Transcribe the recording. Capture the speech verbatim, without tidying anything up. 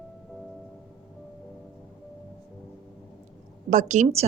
Bankim.